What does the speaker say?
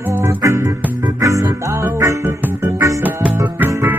Sa tao at pusa.